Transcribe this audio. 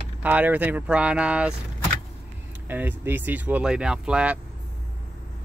Hide everything from prying eyes. And these seats will lay down flat.